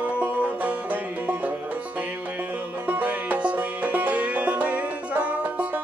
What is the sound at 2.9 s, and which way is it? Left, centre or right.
Music, right.